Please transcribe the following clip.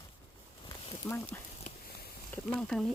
เก็บมั่ง เก็บมั่งทางนี้